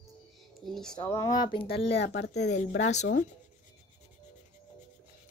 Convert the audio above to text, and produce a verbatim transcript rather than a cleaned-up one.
Y listo, vamos a pintarle la parte del brazo.